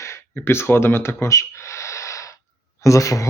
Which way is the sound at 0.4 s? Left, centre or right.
Left.